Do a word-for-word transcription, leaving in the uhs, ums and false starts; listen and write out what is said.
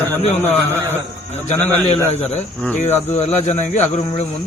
ಮಂದಿ ಒಂದು ಜನಾಂಗ ಅಲ್ಲಿ ಎಲ್ಲ ಇದ್ದಾರೆ. ಈಗ ಅದು ಎಲ್ಲ ಜನಾಂಗ ಅಗರು ಮುಂದೆ.